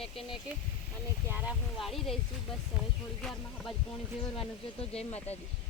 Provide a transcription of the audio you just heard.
નેકે નેકે અને ક્યારા હું વાળી રહી છું. બસ હવે થોડીક વારમાં આ બાજુ પોણી ફેરવવાનું છે. તો જય માતાજી.